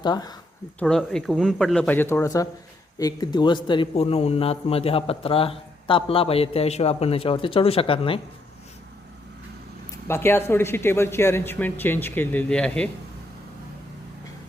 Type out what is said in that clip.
आता थोडं एक ऊन पडलं पाहिजे, थोडंसं एक दिवस तरी पूर्ण उन्हातमध्ये हा पत्रा तापला पाहिजे, त्याशिवाय आपण याच्यावरती चढू शकत नाही. बाकी आज थोडीशी टेबलची अरेंजमेंट चेंज केलेली आहे.